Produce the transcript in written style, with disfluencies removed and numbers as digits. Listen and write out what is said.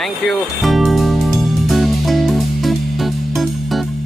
Thank you.